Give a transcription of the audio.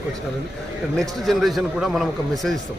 వచ్చినారని next generation కూడా మనం ఒక మెసేజ్ ఇస్తాం.